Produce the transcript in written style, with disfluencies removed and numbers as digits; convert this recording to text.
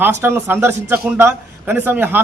హాస్టల్ను సందర్శించకుండా కనీసం ఈ